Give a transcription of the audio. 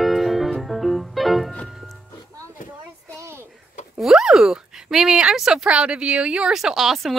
Mom, the door is staying. Woo! Mimi, I'm so proud of you. You are so awesome.